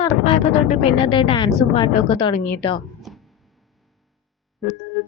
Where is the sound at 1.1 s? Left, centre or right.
Centre.